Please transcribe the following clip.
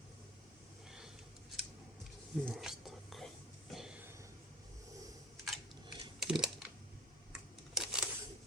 Ось так.